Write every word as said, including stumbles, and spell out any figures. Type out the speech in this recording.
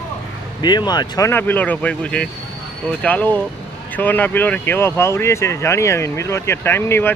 બેમાં છના પિલરો પૈગું છે. તો ચાલો છના પિલર કેવા ભાવ રહે છે જાણી આવીને. મિત્રો, અત્યારે ટાઈમની વાત.